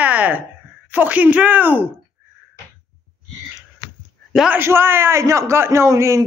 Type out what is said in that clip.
Fucking Drew. That's why I not got no.